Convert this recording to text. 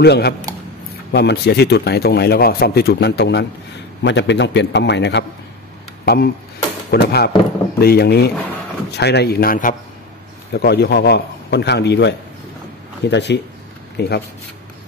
เรื่องครับ ว่ามันเสียที่จุดไหนตรงไหนแล้วก็ซ่อมที่จุดนั้นตรงนั้น ไม่จำเป็นต้องเปลี่ยนปั๊มใหม่นะครับ ปั๊มคุณภาพดีอย่างนี้ใช้ได้อีกนานครับ แล้วก็ยี่ห้อก็ค่อนข้างดีด้วย ฮิตาชิ นี่ครับ